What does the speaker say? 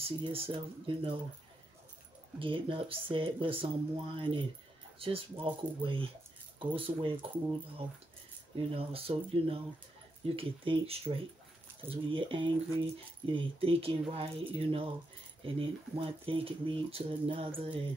See yourself, you know, getting upset with someone, and just walk away. Go somewhere, cool off, you know, so, you know, you can think straight. Because when you're angry, you ain't thinking right, you know, and then one thing can lead to another, and